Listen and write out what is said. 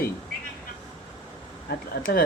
అట్లా అట్లా.